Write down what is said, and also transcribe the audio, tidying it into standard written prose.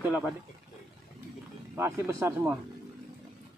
Itulah Pak. Pasti besar semua.